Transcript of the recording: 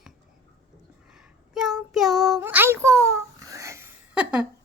뿅뿅. 아이고.